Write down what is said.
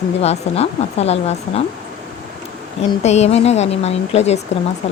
వాసన, మసాలాల వాసన. ఎంత ఏమైనా కానీ మన ఇంట్లో చేసుకున్న మసాలా.